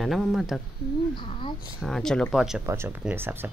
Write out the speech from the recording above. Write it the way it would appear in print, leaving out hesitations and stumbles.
है ना मम्मा तक। हाँ चलो पहुँचो पहुँचो अपने हिसाब से।